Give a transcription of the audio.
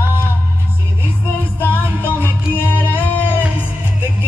Si dices tanto me quieres, te